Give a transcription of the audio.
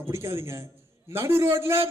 பிடிக்காதீங்க. நடு ரோட்ல.